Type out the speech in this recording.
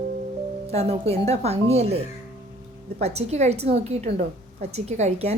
ഇതാ നോക്കൂ, എന്താ ഭംഗിയല്ലേ. ഇത് പച്ചയ്ക്ക് കഴിച്ച് നോക്കിയിട്ടുണ്ടോ? പച്ചയ്ക്ക് കഴിക്കാൻ.